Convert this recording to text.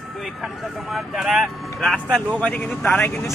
তো এখানটা তোমার যারা রাস্তার লোক আছে কিন্তু তারাই কিন্তু।